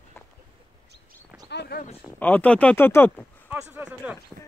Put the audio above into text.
At at at at at. Açım sen sende.